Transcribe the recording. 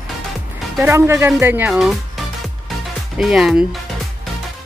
Pero ang gaganda niya, oh. Ayan.